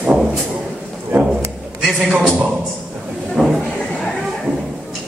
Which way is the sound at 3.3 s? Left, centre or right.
Centre.